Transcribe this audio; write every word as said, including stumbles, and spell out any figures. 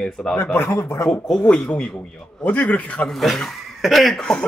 나왔다. 네, 뭐라고 뭐라고? 고, 고고 이공이공이요. 어디 그렇게 가는 거예요?